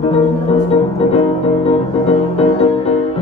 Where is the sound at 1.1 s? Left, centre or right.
Left.